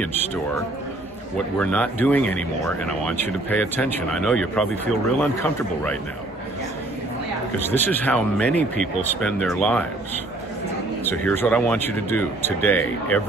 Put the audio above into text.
Store. What we're not doing anymore, and I want you to pay attention. I know you probably feel real uncomfortable right now, because this is how many people spend their lives. So here's what I want you to do today.